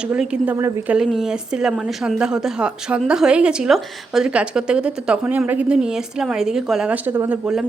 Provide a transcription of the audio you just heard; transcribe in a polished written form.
এগুলোই কিন্তু আমরা বিকালে নিয়ে এসেছিলাম, মানে সন্ধ্যা হয়ে গেছিলো ওদের কাজ করতে করতে, তো তখনই আমরা কিন্তু নিয়ে এসেছিলাম। আর এদিকে কলা গাছটা তোমাদের বললাম।